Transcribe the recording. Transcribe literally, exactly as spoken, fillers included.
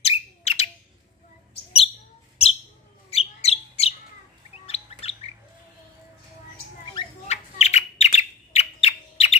(no speech)